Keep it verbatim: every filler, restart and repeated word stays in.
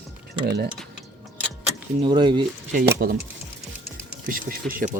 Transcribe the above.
Şöyle. Şimdi burayı bir şey yapalım. Fış fış fış yapalım.